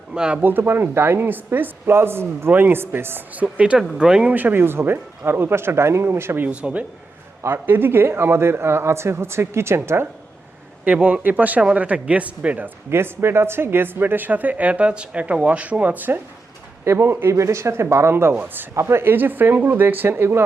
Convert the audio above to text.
বলতে পারেন dining space plus drawing space. So এটা ড্রয়িং রুম হিসাবে ইউজ হবে, আর ওই পাশটা ডাইনিং রুম হিসাবে ইউজ হবে। আর এদিকে আমাদের আছে হচ্ছে কিচেনটা, এবং এপাশে আমাদের একটা গেস্ট বেড আছে। গেস্ট বেডের সাথে অ্যাটাচ একটা ওয়াশরুম আছে এবং এই বেডের সাথে বারান্দাও আছে। আপনারা এই যে ফ্রেমগুলো দেখছেন, এগুলো।